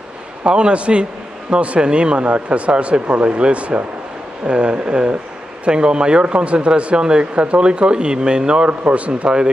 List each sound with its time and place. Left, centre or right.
0.5 s speech: right